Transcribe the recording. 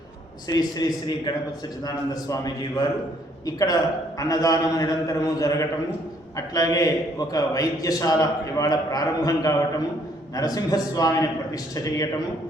శ్రీ శ్రీ శ్రీ గణపతి సచ్చిదానంద స్వామీజీ వారు ఇక్కడ అన్నదానము నిరంతరము జరగటము, అట్లాగే ఒక వైద్యశాల ఇవాళ ప్రారంభం కావటము, నరసింహస్వామిని ప్రతిష్ఠ చేయటము.